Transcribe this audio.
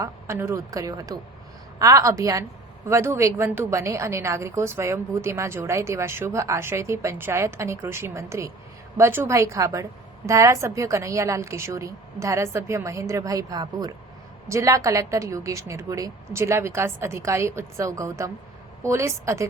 અનુરોધ કર્યો હતો. આ અભિયાન વધુ વેગવંતુ બને અને નાગરિકો સ્વયંભૂ તેમાં જોડાય તેવા શુભ આશયથી પંચાયત અને કૃષિ મંત્રી બચુભાઈ ખાબડ, ધારાસભ્ય કનૈયાલાલ કિશોરી, ધારાસભ્ય મહેન્દ્રભાઈ ભાભોર, જિલ્લા કલેક્ટર યોગેશ નિરગુડે, જિલ્લા વિકાસ અધિકારી ઉત્સવ ગૌતમ, પોલીસ અધિક્ષક.